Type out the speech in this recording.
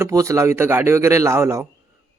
पोचलाव, इथं गाडी वगैरे लावलाव.